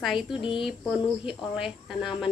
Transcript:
Itu dipenuhi oleh tanaman.